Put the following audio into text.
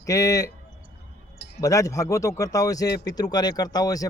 કે બધા જ ભાગવતો કરતા હોય છે, પિતૃકાર્ય કરતા હોય છે.